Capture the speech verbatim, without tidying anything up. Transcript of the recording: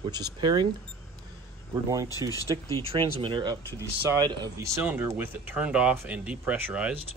which is pairing. We're going to stick the transmitter up to the side of the cylinder with it turned off and depressurized.